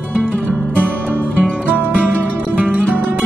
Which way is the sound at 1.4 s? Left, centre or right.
Right.